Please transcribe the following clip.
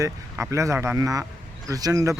आपल्या झाडांना प्रचंड.